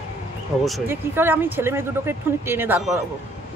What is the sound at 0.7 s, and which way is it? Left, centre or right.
Speech, centre.